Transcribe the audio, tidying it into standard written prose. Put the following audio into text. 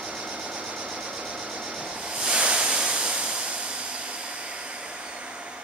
(no speech)